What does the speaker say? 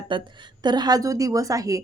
तर हा जो दिवस आहे.